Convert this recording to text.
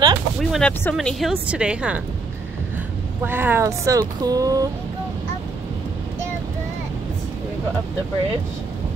Up? We went up so many hills today, huh? Wow, so cool. We go up the bridge. We go up the bridge.